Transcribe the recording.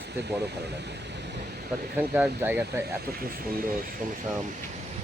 আসতে বড় ভালো লাগে, কারণ এখানকার জায়গাটা এতটা সুন্দর, সুমসাম।